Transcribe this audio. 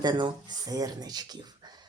Сирничків.